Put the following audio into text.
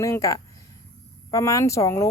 นึงกะ ประมาณ2โล